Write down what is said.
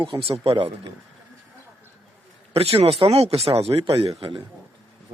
Слухом все в порядке. Причину остановки сразу и поехали.